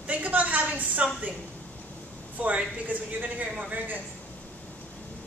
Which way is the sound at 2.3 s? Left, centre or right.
Right.